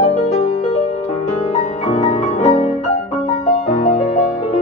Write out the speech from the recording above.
(no speech)